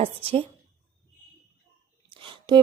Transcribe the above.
আসছে। তো।